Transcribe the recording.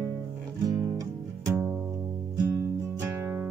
(no speech)